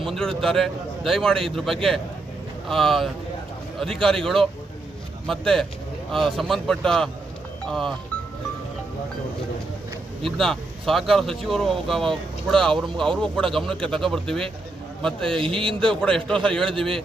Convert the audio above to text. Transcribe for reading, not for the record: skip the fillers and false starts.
ಮುಂದಿಡುತ್ತಾರೆ. ದಯಮಾಡಿ ಇದ್ರ ಬಗ್ಗೆ ಅಧಿಕಾರಿಗಳು ಮತ್ತು ಸಂಬಂಧಪಟ್ಟ ಇದನ್ನ ಸಹಕಾರ ಸಚಿವರು ಕೂಡ ಅವ್ರಿಗೂ ಕೂಡ ಗಮನಕ್ಕೆ ತಗೊಬರ್ತೀವಿ. ಮತ್ತು ಈ ಹಿಂದೆ ಕೂಡ ಎಷ್ಟೋ ಸಲ ಹೇಳಿದ್ದೀವಿ.